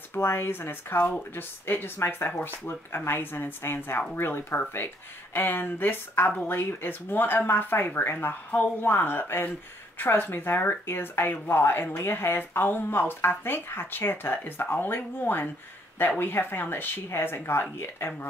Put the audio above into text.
Blaze and his coat, it just makes that horse look amazing and stands out really perfect. And this, I believe, is one of my favorite in the whole lineup. And trust me, there is a lot. And Leah has almost, I think Hachetta is the only one that we have found that she hasn't got yet. And we're